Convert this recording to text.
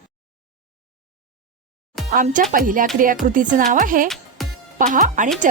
आमच्या पहिल्या क्रियाकृतीचं नाव आहे पहा आणि.